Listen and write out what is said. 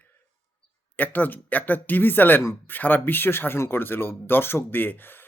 একটা একটা TV channel সারা বিশ্ব শাসন করেছিল দর্শক দিয়ে।